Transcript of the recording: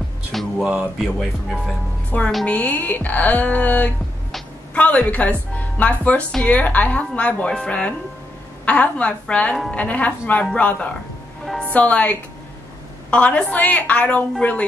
To be away from your family? For me, probably because my first year I have my boyfriend, I have my friend, and I have my brother. So like, honestly, I don't really